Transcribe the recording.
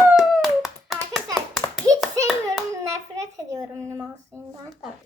Arkadaşlar, hiç sevmiyorum, nefret ediyorum limon suyundan. Evet.